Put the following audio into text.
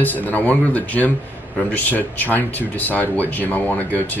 And then I want to go to the gym, but I'm just trying to decide what gym I want to go to.